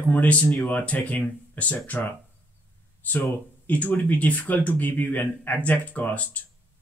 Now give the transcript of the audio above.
Accommodation you are taking, etc. So it would be difficult to give you an exact cost.